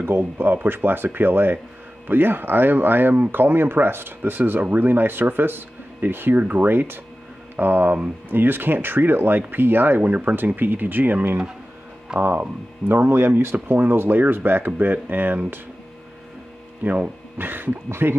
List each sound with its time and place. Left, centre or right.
0.0 s speech: right
13.0 s speech: right
16.8 s speech: right
17.5 s speech: right